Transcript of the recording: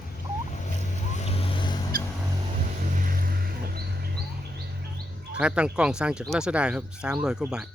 ขาตั้งกล้องสั่งจากลาซาด้าครับ300กว่าบาท